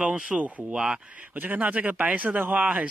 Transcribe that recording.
枫树湖啊，我就看到这个白色的花很。